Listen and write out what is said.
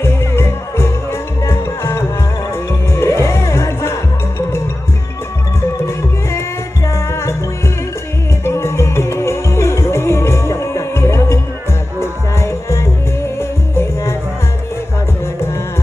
เสียงดังมา เอ๊ะ ลิเกจากวีซีดี จัดครับ หากถูกใจงานนี้งานหน้ามีก็เชิญมา